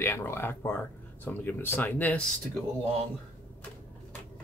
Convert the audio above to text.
Admiral Ackbar. So I'm going to get him to sign this to go along.